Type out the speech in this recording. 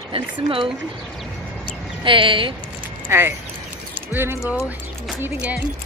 And Simone. Hey. Hey. We're gonna go and eat again.